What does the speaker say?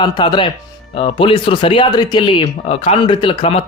ಅಂತಾದ್ರೆ ಪೊಲೀಸರು ಸರಿಯಾದ ರೀತಿಯಲ್ಲಿ ಕಾನೂನು ರೀತಿಯಲ್ಲಿ ಕ್ರಮ.